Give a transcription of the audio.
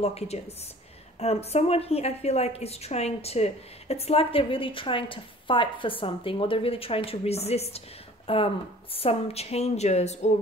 Blockages. Someone here, I feel like, is trying to, it's like they're really trying to fight for something, or they're really trying to resist some changes or